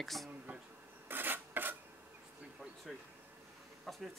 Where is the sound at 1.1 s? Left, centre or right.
Right.